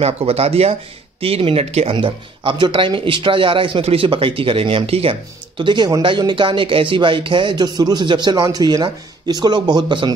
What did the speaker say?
मैं आपको बता दिया 3 मिनट के अंदर। अब जो टाइम एक्स्ट्रा जा रहा है इसमें थोड़ी सी बकैती करेंगे हम, ठीक है। तो देखिए, होंडा यूनिकॉर्न एक ऐसी बाइक है जो शुरू से जब से लॉन्च हुई है ना, इसको लोग बहुत पसंद।